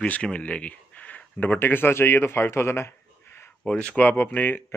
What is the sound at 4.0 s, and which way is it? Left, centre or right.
Speech, left.